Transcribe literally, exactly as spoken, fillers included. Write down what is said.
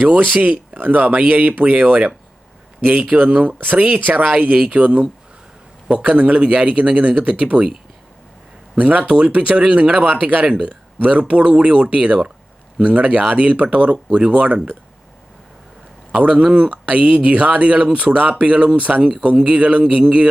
ജോഷി എന്തുവാ മയ്യഴിപ്പുഴയോരം ജയിക്കുമെന്നും ശ്രീ ചെറായി ജയിക്കുമെന്നും ഒക്കെ നിങ്ങൾ വിചാരിക്കുന്നെങ്കിൽ നിങ്ങൾക്ക് തെറ്റിപ്പോയി. നിങ്ങളെ തോൽപ്പിച്ചവരിൽ നിങ്ങളുടെ പാർട്ടിക്കാരുണ്ട്, വെറുപ്പോടുകൂടി വോട്ട് ചെയ്തവർ, നിങ്ങളുടെ ജാതിയിൽപ്പെട്ടവർ ഒരുപാടുണ്ട്. അവിടെ നിന്നും ഈ ജിഹാദികളും സുഡാപ്പികളും സം കൊങ്കികളും കിങ്കികളും.